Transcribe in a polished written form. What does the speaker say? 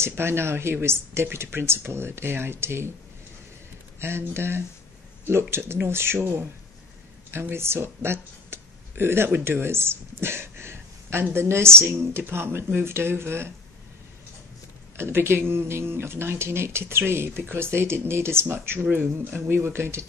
By now he was deputy principal at AIT, and looked at the North Shore, and we thought that that would do us. And the nursing department moved over at the beginning of 1983 because they didn't need as much room, and we were going to